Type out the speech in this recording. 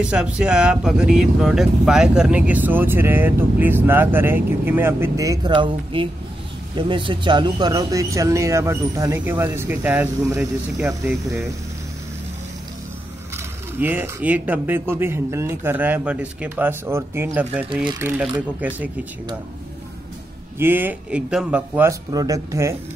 हिसाब से आप अगर ये प्रोडक्ट बाय करने की सोच रहे हैं तो प्लीज़ ना करें, क्योंकि मैं अभी देख रहा हूँ कि जब मैं इसे चालू कर रहा हूँ तो ये चल नहीं रहा, बट उठाने के बाद इसके टायर्स घूम रहे हैं, जैसे कि आप देख रहे हैं। ये एक डब्बे को भी हैंडल नहीं कर रहा है, बट इसके पास और 3 डब्बे, तो ये 3 डब्बे को कैसे खींचेगा। ये एकदम बकवास प्रोडक्ट है।